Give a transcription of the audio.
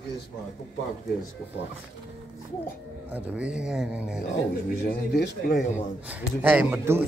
Disc, man, compact disc of wat? Ah, dat weet ik eigenlijk niet. Ja, volgens mij zijn een discplayer, man. Hé, maar doe.